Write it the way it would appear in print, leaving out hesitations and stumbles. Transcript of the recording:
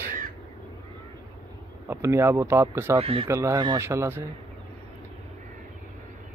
अपनी आब ताब के साथ निकल रहा है माशाल्लाह से।